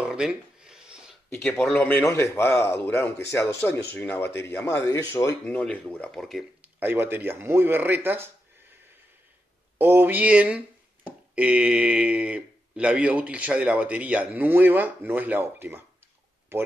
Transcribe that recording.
Orden y que por lo menos les va a durar, aunque sea 2 años, hoy una batería. Más de eso hoy no les dura, porque hay baterías muy berretas o bien la vida útil ya de la batería nueva no es la óptima. Por